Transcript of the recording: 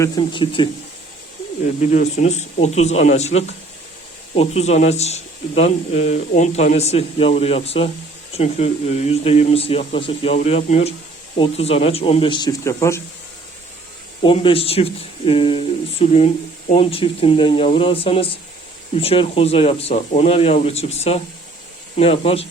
Üretim kiti biliyorsunuz 30 anaçlık. 30 anaçtan 10 tanesi yavru yapsa, çünkü %20'si yaklaşık yavru yapmıyor. 30 anaç 15 çift yapar. 15 çift sülüğün 10 çiftinden yavru alsanız, üçer koza yapsa, onar yavru çıksa ne yapar?